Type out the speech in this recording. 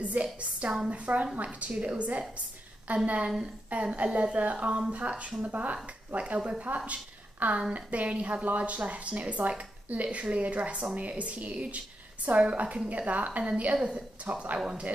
zips down the front, like two little zips, and then a leather arm patch on the back, like elbow patch, and they only had large left, and it was like literally a dress on me, it was huge, so I couldn't get that. And then the other top that I wanted